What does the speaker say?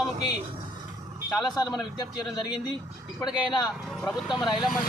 చాలాసార్లు మనం విజ్ఞప్తి చేయడం జరిగింది. ఇప్పటికైనా ప్రభుత్వం మన ఐలమ్మ.